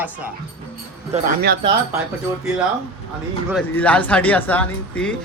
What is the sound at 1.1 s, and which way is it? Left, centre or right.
Speech, right.